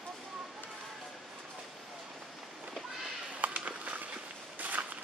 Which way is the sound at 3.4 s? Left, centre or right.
Right.